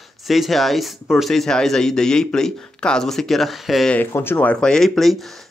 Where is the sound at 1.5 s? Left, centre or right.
Centre.